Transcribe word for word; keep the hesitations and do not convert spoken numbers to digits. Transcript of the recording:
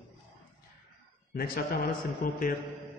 Next आता है हमारा सिंक्रो पेयर।